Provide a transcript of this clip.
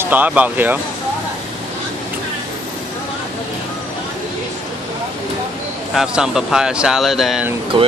Starbucks here. Have some papaya salad and grilled.